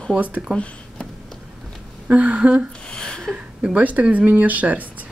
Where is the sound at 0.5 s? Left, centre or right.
Centre.